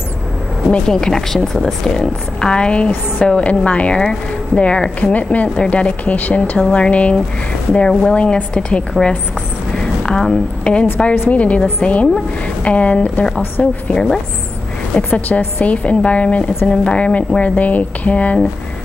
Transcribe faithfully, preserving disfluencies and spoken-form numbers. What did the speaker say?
Making connections with the students. I so admire their commitment, their dedication to learning, their willingness to take risks. Um, it inspires me to do the same, and they're also fearless. It's such a safe environment. It's an environment where they can